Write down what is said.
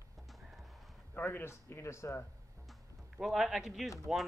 Or you can just Well, I could use one.